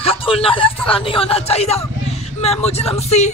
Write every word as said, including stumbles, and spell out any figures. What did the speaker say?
खातून नाल इस तरह नहीं होना चाहिए। मैं मुजरम सी।